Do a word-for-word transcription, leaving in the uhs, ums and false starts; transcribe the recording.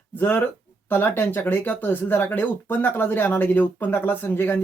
जर तलाट्यांच्याकडे किंवा तहसीलदाराकडे उत्पन्न दाखला जरी आणायला गेले, उत्पन्न दाखला संजय गांधी.